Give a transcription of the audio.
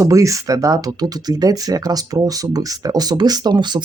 Особисте, да, то тут йдеться якраз про особисте. Особистому в